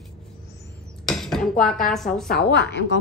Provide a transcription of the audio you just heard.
Em qua K66 ạ, em có.